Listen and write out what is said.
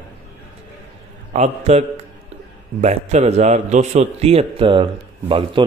अब तक 72,273 भक्तों।